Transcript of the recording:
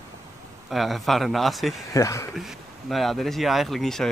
Oh ja, en Varanasi. Ja. Nou ja, er is hier eigenlijk niet zo